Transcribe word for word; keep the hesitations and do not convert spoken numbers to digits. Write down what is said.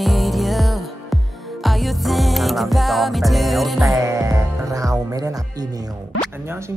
You. Are you ทางเราเนี่ยจองไปแล้วแต่เราไม่ได้รับอีเมล 안녕하십니까.